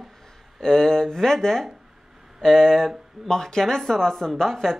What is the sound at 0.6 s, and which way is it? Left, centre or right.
Speech, centre.